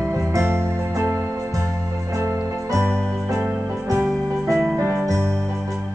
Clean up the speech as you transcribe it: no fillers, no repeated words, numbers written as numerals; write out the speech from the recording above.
(no speech)